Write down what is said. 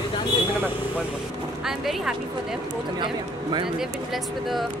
I am very happy for them, both of them, and they've been blessed with a